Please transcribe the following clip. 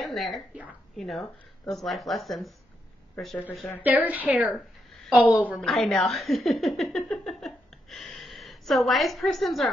In there. Yeah. You know, those life lessons. For sure, for sure. There's hair all over me. I know. So wise persons are